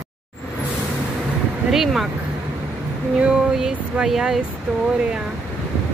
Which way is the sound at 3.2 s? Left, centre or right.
Centre.